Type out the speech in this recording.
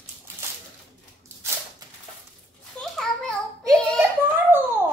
Can you help me open? This is a bottle.